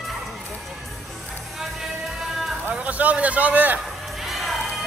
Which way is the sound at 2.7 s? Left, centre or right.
Right.